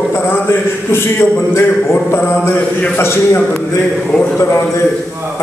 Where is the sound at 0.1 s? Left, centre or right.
Left.